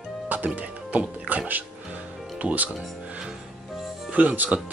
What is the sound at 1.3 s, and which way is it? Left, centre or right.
Speech, right.